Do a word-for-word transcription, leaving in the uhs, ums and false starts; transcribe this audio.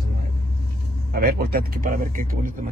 A ver, volteate aquí para ver qué, qué bonito.